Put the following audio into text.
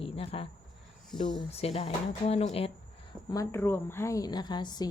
นะคะ ดูเสียดายนะเพราะว่าน้องแอด มัดรวมให้นะคะ